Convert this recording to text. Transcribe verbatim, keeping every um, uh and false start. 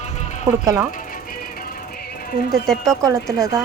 கொடுக்கலாம். இந்த தெப்ப குளத்துல தான்.